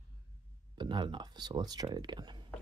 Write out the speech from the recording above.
But not enough, so let's try it again.